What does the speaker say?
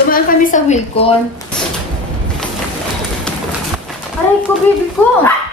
Dumaan kami sa Wilcon. Aray ko, baby ko!